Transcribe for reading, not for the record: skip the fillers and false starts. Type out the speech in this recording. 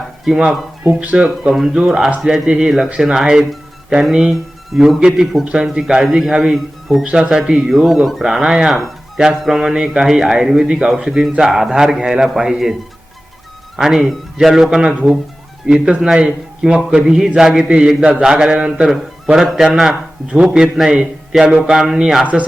किंवा फुफ्फुस कमजोर असल्याचे हे लक्षण आहेत. त्यांनी योग्य ती फुफ्फुसांची काळजी घ्यावी. फुफ्फुसासाठी योग, प्राणायाम, त्याचप्रमाणे काही आयुर्वेदिक औषधींचा आधार घ्यायला पाहिजे. आणि ज्या लोकांना झोप येतच नाही किंवा कधीही जाग येते, एकदा जाग आल्यानंतर परत त्यांना झोप येत नाही, त्या लोकांनी असं.